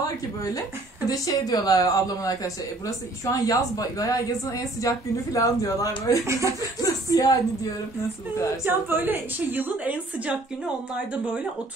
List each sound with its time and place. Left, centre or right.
1.0 s speech: left
6.2 s speech: right
6.8 s a sound: left
8.6 s a woman's voice: right